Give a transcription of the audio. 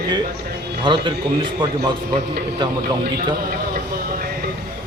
ভারতের communist party মার্ক্সবাদী, এটা আমাদের অঙ্গীকার।